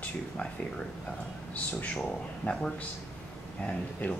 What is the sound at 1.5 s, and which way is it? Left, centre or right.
Speech, left.